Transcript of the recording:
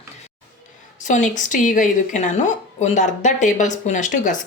So next ಈಗ ಇದಕ್ಕೆ ನಾನು ಒಂದು ಅರ್ಧ ಟೇಬಲ್ ಸ್ಪೂನಷ್ಟು.